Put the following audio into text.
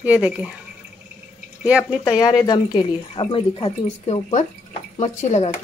ये देखें, ये अपनी तैयार है दम के लिए। अब मैं दिखाती हूँ इसके ऊपर मच्छी लगा के।